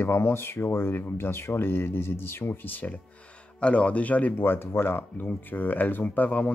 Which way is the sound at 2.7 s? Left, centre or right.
Left.